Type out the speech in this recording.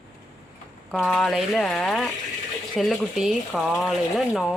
காலையில் செல்லக்குட்டி காலையில்.